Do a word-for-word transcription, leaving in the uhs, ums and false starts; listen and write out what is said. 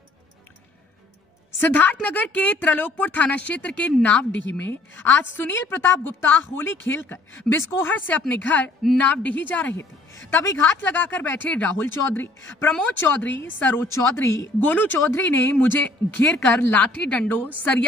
सिद्धार्थनगर के त्रिलोकपुर थाना क्षेत्र के नावडीही में आज सुनील प्रताप गुप्ता होली खेलकर बिस्कोहर से अपने घर नावडीही जा रहे थे। तभी घात लगाकर बैठे राहुल चौधरी, प्रमोद चौधरी, सरोज चौधरी, गोलू चौधरी ने मुझे घेर कर लाठी डंडों, सरिया।